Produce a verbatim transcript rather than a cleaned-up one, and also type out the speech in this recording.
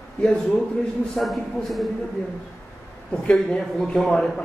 E as outras não sabem o que vão ser da vida delas. Porque o I N E A falou que é uma área.